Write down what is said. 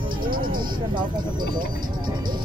ಅವಕಾಶ ಕೊಟ್ಟು.